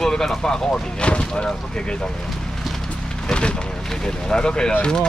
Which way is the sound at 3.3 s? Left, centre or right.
Left.